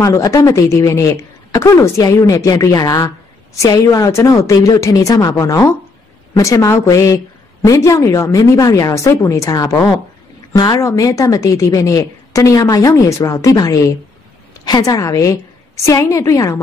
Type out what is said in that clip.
လို့အသက်မသေးသေးပဲနဲ့အခုလိုဆရာကြီးတို့နဲ့ပြန်တွေ့ရတာဆရာကြီးတို့ကတော့ကျွန်တော်ကိုသေပြီးလို့ထင်နေကြမှာပေါ့နော်။မထင်ပါဘူးကွယ်။မင်းပြောင်းနေတော့မင်းမိဘတွေကတော့စိတ်ပူနေကြတာပေါ့။ငါကတော့မင်းအသက်မသေးသေးပဲနဲ့တနေရာမှာရောက်နေရဆိုတာကိုသိပါတယ်။ဟန်ကြတာပဲ။ဆရာကြီးနဲ့တွေ့ရတော့